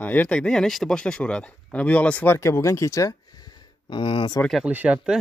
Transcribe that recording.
Ertaga yana ishni boshlashaveradi. Mana bu yoqlar svarka bo'lgan kecha. Svarka qilishyapti.